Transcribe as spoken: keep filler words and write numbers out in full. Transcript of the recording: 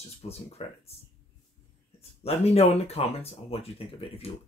Just put some credits. Let me know in the comments on what you think of it. If you